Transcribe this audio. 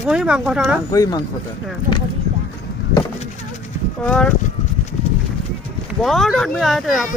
ही मांगो था ना? मांगो ही मांगो था। और बहुत आदमी आए थे यहाँ पे।